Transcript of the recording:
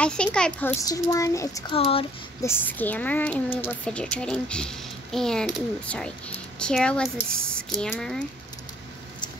I think I posted one. It's called The Scammer, and we were fidget trading. And, ooh, sorry. Kira was a scammer.